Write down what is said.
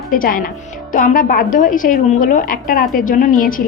চায় না। তো আমরা বাধ্য হয়ে সেই রুমগুলো একটা রাতের জন্য নিয়েছিলাম।